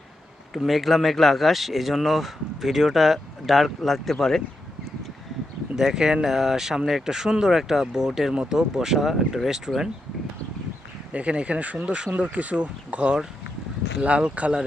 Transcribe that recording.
একটু মেঘলা মেঘলা আকাশ, এই জন্য ভিডিওটা ডার্ক লাগতে পারে। দেখেন সামনে একটা সুন্দর একটা বোটের মতো বসা একটা রেস্টুরেন্ট। দেখেন এখানে সুন্দর সুন্দর কিছু ঘর লাল কালার।